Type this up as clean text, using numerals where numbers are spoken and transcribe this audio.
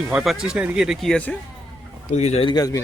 ভয় পাচ্ছিস না? এদিকে এটা কি আছে? ওদিকে যা, এদিকে আসবি না।